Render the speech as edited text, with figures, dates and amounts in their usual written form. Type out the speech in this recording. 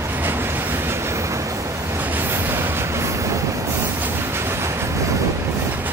(no speech)